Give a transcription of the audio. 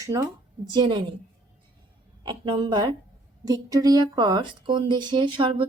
প্রশ্ন জেনে নিই। ১ নম্বর, ভিক্টোরিয়া ক্রস কোন দেশের সর্বোচ্চ?